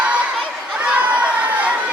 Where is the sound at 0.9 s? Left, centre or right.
Right.